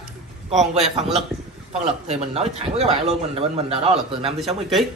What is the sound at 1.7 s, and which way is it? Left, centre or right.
A man's voice, right.